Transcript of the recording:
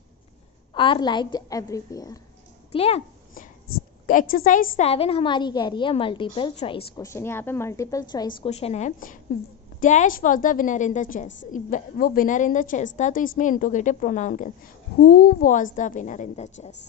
Are liked everywhere. Clear? Exercise 7 हमारी कह रही है multiple choice question. यहाँ पे multiple choice question है। Dash was the winner in the chess. वो winner in the chess था, तो इसमें इंट्रोगेटिव प्रोनाउन क्या, who was the winner in the chess.